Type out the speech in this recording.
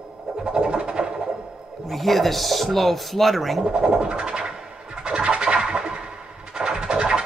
We hear this slow fluttering.